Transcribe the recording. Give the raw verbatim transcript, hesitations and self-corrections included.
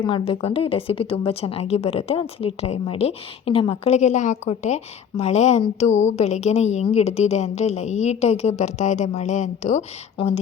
ಮಾಡಬೇಕು ಅಂದರೆ ಈ ರೆಸಿಪಿ ತುಂಬ ಚೆನ್ನಾಗಿ ಬರುತ್ತೆ, ಒಂದ್ಸಲ ಟ್ರೈ ಮಾಡಿ. ಇನ್ನು ಮಕ್ಕಳಿಗೆಲ್ಲ ಹಾಕ್ಕೊಟ್ಟೆ. ಮಳೆ ಅಂತೂ ಬೆಳಗ್ಗೆನೇ ಹೆಂಗೆ ಹಿಡ್ದಿದೆ ಅಂದರೆ ಲೈಟಾಗಿ ಬರ್ತಾಯಿದೆ ಮಳೆ ಅಂತೂ. ಒಂದು.